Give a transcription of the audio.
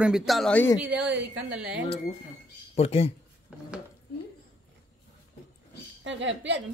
Invitarlo ahí. Un video dedicándole a él. No le gusta. ¿Por qué? El que se pierde.